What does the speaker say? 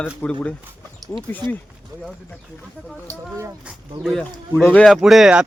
पुढे पुढे. ओ पिशवी. बघूया. बघूया पुढे.